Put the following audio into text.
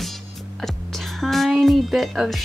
A tiny bit of